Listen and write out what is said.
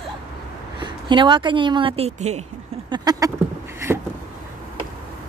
Hinawakan niya yung mga titi.